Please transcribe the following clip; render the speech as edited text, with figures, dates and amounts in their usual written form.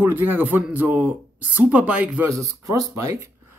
Coole Dinger gefunden, so Superbike versus Crossbike.